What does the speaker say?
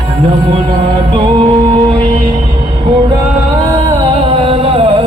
यमुना डोई बुडाला.